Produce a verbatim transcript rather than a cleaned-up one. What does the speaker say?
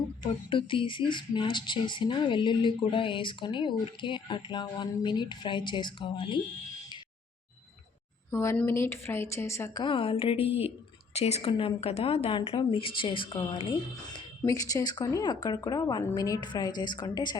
పొట్టు తీసి స్మాష్ చేసిన వెల్లుల్లి కూడా వేసుకొని ఊరికే అట్లా one minute fry చేసుకోవాలి. One minute fry చేశాక ఆల్రెడీ చేసుకున్నాం కదా, దాంట్లో మిక్స్ చేసుకోవాలి. మిక్స్ చేసుకొని అక్కడ కూడా one minute fry చేసుకుంటే.